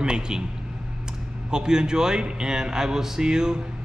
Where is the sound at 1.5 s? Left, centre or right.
Centre.